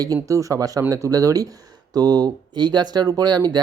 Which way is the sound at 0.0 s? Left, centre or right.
Right.